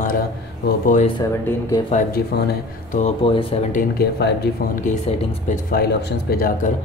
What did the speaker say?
हमारा Oppo A17 के 5G phone है, तो Oppo A17 के 5G phone की सेटिंग्स पे, फाइल ऑप्शंस पे जाकर।